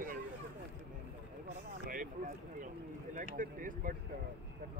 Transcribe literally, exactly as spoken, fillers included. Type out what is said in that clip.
Dry fruits. I like the taste, but uh, that.